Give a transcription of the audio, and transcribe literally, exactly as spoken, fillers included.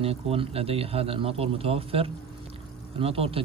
يكون لدي هذا الماطور متوفر. الماطور.